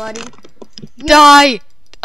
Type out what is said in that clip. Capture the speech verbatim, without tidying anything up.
Buddy. Die!